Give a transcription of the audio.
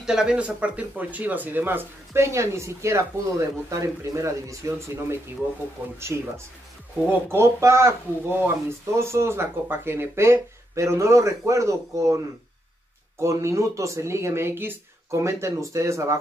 Te la vienes a partir por Chivas y demás. Peña ni siquiera pudo debutar en primera división, si no me equivoco, con Chivas. Jugó Copa, jugó amistosos, la Copa GNP, pero no lo recuerdo con minutos en Liga MX. Comenten ustedes abajo.